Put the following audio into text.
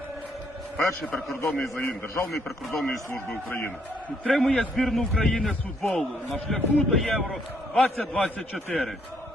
Перший прикордонний загін Державної прикордонної служби України підтримує збірну України з футболу на шляху до Євро 2024.